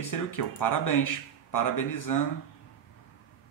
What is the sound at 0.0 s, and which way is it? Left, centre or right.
Speech, left.